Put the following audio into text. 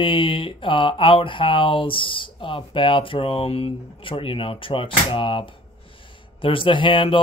The outhouse, bathroom, you know, truck stop. There's the handle.